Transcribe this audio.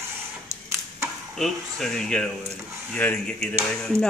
Oops, I didn't get it. Yeah, I didn't get you there. No.